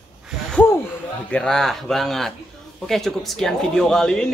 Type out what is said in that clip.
Huh, gerah banget. Oke, cukup sekian video kali ini.